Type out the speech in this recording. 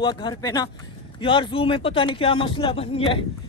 हुआ घर पे ना यार, जू में पता नहीं क्या मसला बन गया है।